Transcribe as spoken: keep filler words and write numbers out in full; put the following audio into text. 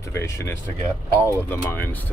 Motivation is to get all of the mines to